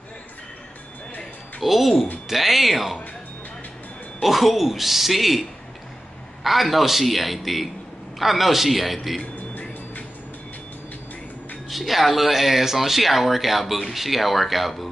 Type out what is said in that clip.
Oh, damn. Oh, shit. I know she ain't thick. I know she ain't thick. She got a little ass on. She got workout booty. She got workout booty.